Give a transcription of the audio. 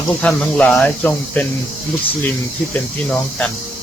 พวกท่านทั้งหลายจงเป็นมุสลิมที่เป็นพี่น้องกัน